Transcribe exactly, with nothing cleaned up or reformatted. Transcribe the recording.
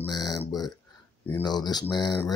Man, but you know, this man.